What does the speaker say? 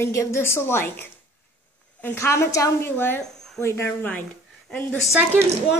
Then give this a like. And comment down below. Wait, never mind. And the second one.